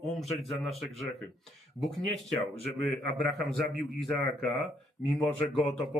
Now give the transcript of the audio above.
Umrzeć za nasze grzechy. Bóg nie chciał, żeby Abraham zabił Izaaka, mimo że go o to